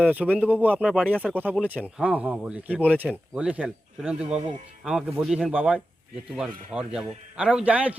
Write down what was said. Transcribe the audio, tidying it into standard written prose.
শুভেন্দুবাবু আপনার বাড়ি আসার কথা বলেছেন? হ্যাঁ, বলেছেন। কি বলেছেন? বলেছেন সুরেন্দ্র বাবু আমাকে বলেছেন বাবা যে তোমার ঘর যাব, আর আমি যাইছি।